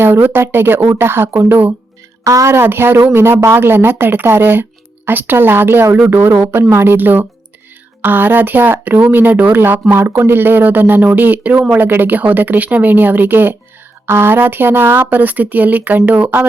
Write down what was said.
ಅವರು ತಟ್ಟೆಗೆ ಊಟ ಹಾಕೊಂಡು ಆರಾಧ್ಯ ರೂಮಿನ ಬಾಗ್ಲನ್ನ ತಡ್ತಾರೆ. ಅಷ್ಟ್ರಲ್ಲಾಗ್ಲೇ ಅವಳು ಡೋರ್ ಓಪನ್ ಮಾಡಿದ್ಲು. ಆರಾಧ್ಯ ರೂಮಿನ ಡೋರ್ ಲಾಕ್ ಮಾಡ್ಕೊಂಡಿಲ್ಲದೆ ಇರೋದನ್ನ ನೋಡಿ ರೂಮ್ ಒಳಗಡೆಗೆ ಹೋದ ಕೃಷ್ಣವೇಣಿ ಅವರಿಗೆ ಆರಾಧ್ಯನ ಆ ಪರಿಸ್ಥಿತಿಯಲ್ಲಿ ಕಂಡು ಅವರ.